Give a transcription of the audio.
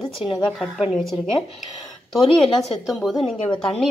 சின்னதாக கட் பண்ணி வச்சுருக்கேன். தொலியெல்லாம் செத்தும் போது நீங்கள் தண்ணி.